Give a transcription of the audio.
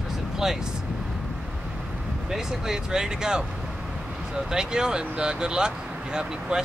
In place. Basically, it's ready to go. So thank you and good luck. If you have any questions.